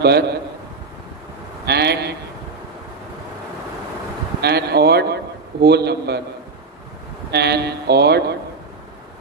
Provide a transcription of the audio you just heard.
And an odd whole number, an odd.